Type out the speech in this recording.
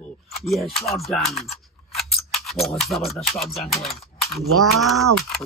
ये शॉटगन बहुत जबरदस्त शॉटगन है। वाह।